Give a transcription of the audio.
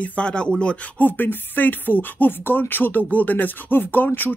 Father, O Lord, who've been faithful, who've gone through the wilderness, who've gone through